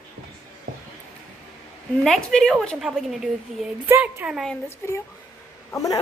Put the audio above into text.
Next video, which I'm probably going to do at the exact time I end this video, I'm going to